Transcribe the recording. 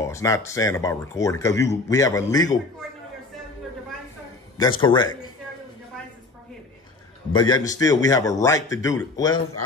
It's not saying about recording because we have a legal. Recording on your cellular device, sir? That's correct. Your cellular device is prohibited. But yet and still, we have a right to do it. Well,